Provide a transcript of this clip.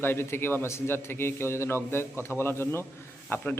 ID থেকে বা Messenger থেকে কেউ যদি নক দেয় কথা বলার জন্য, আপনার।